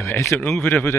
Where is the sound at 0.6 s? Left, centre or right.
Left.